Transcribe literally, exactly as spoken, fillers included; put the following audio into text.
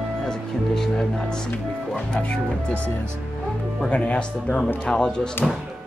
That's a condition I've not seen before. I'm not sure what this is. We're gonna ask the dermatologist.